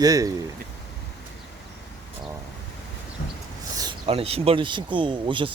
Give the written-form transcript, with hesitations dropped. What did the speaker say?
예. 아. 아니, 신발을 신고 오셨.